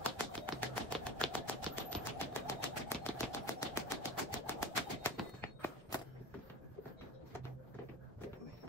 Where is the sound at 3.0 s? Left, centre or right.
Centre.